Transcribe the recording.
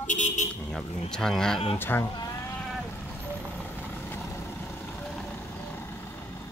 นี่ครับลุงช่างฮะลุงช่าง